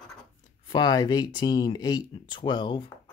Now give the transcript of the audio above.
5, 18, 8, and 12.